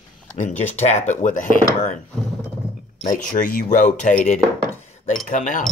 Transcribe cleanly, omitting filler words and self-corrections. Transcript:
And just tap it with a hammer and make sure you rotate it. They come out.